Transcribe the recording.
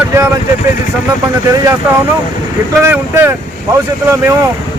చేయాలని చెప్పేసి సందర్భంగా తెలియజేస్తా ఉన్నాం. ఇట్లనే ఉంటే భవిష్యత్తులో మేము